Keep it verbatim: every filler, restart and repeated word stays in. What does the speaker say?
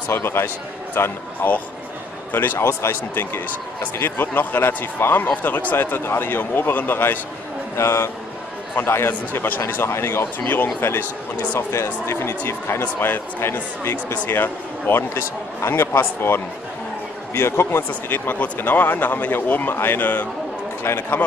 Zoll Bereich dann auch völlig ausreichend, denke ich. Das Gerät wird noch relativ warm auf der Rückseite, gerade hier im oberen Bereich. Äh, von daher sind hier wahrscheinlich noch einige Optimierungen fällig und die Software ist definitiv keineswegs, keineswegs bisher ordentlich angepasst worden. Wir gucken uns das Gerät mal kurz genauer an. Da haben wir hier oben eine kleine Kamera.